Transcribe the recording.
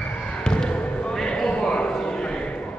Over.